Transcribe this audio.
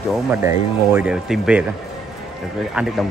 Chỗ mà để ngồi để tìm việc á, được ăn được đồng.